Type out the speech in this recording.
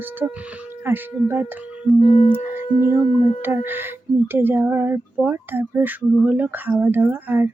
সমস্ত আশীর্বাদ নিয়মটা মিটে যাওয়ার পর তারপরে শুরু হলো খাওয়া দাওয়া। আর।